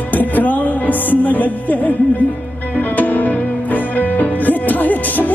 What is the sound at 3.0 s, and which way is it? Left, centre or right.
Music, left.